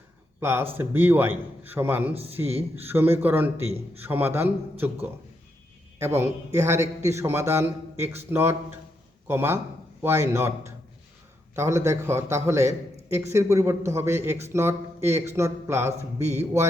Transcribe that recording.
Plus by সমান C সমীকরণটি সমাধানযোগ্য এবং ইহার একটি সমাধান x naught comma y naught। তাহলে দেখো, তাহলে এক্সের পরিবর্তে হবে x naught, a x naught plus b y।